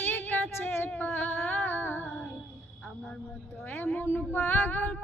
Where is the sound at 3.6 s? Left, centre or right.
Left.